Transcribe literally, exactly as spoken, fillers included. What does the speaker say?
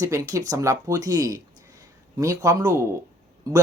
สิเป็นคลิปสำหรับผู้ที่ มีความรู้